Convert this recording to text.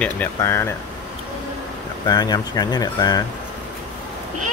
អ្នកតាអ្នកតាញ៉ាំឆ្ងាញ់ណាអ្នកតា។